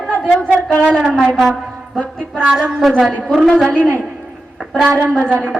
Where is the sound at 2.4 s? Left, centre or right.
Centre.